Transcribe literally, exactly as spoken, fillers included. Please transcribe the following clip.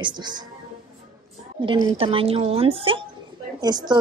Estos. Miren, en tamaño once. Estos.